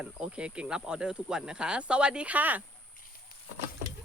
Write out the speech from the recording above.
โอเค เก่งรับออเดอร์ทุกวันนะคะ สวัสดีค่ะ